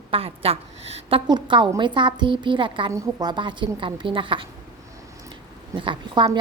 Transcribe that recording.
บาทจ้ะตะกรุดเก่าไม่ทราบที่พี่รายการนี้600 บาทเช่นกันพี่นะคะ นะคะพี่ความ